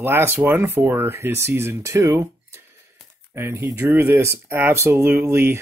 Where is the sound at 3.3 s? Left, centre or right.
Right.